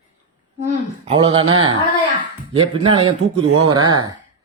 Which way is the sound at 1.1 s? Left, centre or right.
Centre.